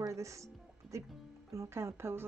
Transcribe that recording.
Where this the kind of pose.